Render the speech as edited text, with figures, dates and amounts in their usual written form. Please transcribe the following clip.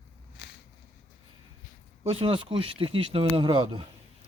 Ось у нас кущ технічного винограду.